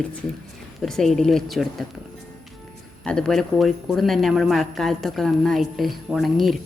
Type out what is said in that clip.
ഒരു സൈഡിൽ വെച്ച് കൊടുത്തപ്പോൾ. അതുപോലെ കോഴിക്കൂടും തന്നെ നമ്മൾ മഴക്കാലത്തൊക്കെ നന്നായിട്ട് ഉണങ്ങിയിരിക്കും.